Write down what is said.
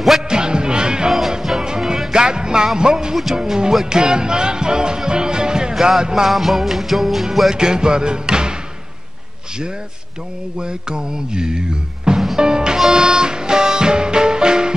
Working. Got my mojo working. Got my mojo working, but it just don't work on you.